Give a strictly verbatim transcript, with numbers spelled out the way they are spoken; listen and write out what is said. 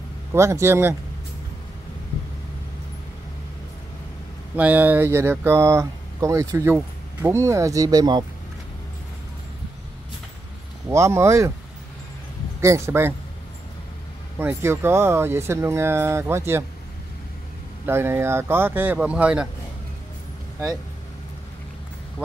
Cô bác anh chị em nha. Nay về được con Isuzu bốn G B một quá mới luôn, Ghen Span. Con này chưa có vệ sinh luôn nha các bác chị em. Đời này có cái bơm hơi nè. Đấy.